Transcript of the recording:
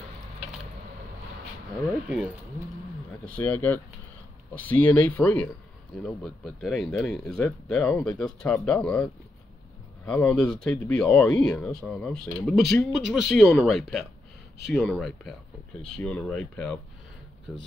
All right then. I can say I got a CNA friend, you know, but that ain't, is that, I don't think that's top dollar. How long does it take to be a RN? That's all I'm saying. But she on the right path. She on the right path. Okay, she on the right path. Because